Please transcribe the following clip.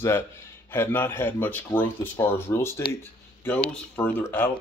That had not had much growth as far as real estate goes further out.